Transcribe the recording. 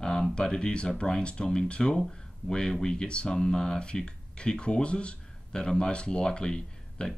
But it is a brainstorming tool where we get some few key causes that are most likely that